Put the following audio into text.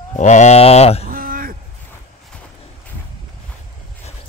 와.